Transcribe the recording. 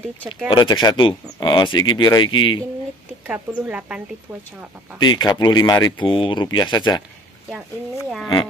Reject ya. Reject satu. Oh, siki piro iki? Ini 38.000 aja nggak apa-apa. Rp35.000 saja. Yang ini yang